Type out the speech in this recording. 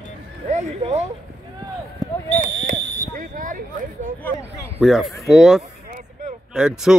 There you go. Oh, yeah. We have 4th and 2.